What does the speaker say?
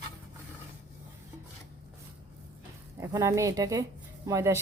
এখন আমি এটাকে ময়দার